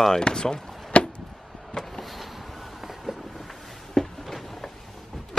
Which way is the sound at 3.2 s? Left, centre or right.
Centre.